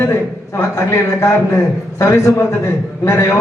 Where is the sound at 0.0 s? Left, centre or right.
Left.